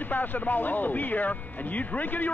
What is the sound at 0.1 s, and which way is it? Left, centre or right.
Speech, left.